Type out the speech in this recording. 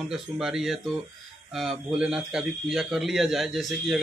का सोमवारी है तो भोलेनाथ का भी पूजा कर लिया जाए। जैसे कि।